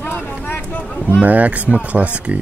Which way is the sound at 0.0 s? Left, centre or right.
Left.